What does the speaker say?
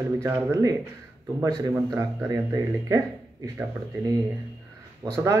ವಿಚಾರದಲ್ಲಿ ತುಂಬ ಶ್ರೀಮಂತರಾಗ್ತಾರೆ ಅಂತ ಹೇಳಲಿಕ್ಕೆ ಇಷ್ಟಪಡ್ತೀನಿ. ಹೊಸದಾಗಿ.